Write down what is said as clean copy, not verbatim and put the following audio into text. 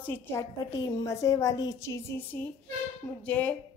सी चटपटी मज़े वाली चीज़ी सी मुझे।